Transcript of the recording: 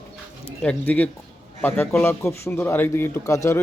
একদিকে পাকা কলা খুব সুন্দর, আরেকদিকে একটু কাঁচা।